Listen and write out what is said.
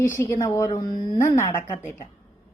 പ്രതീക്ഷിക്കുന്ന പോലെ ഒന്നും നടക്കത്തില്ല.